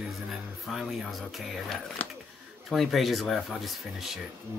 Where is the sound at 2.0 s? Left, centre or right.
Left.